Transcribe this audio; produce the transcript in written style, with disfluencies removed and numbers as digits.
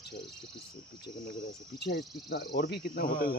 अच्छा, इसके पीछे का नजर ऐसे पीछे है, कितना और भी कितना होटल है।